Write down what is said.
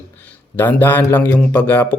Dahan-dahan lang yung pag